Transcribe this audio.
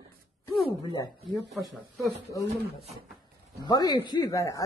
Ту, блядь, ёппаша, тост ыллым. Бары үчүй бай.